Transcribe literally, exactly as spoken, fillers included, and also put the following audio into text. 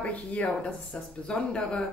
Hier, und das ist das Besondere,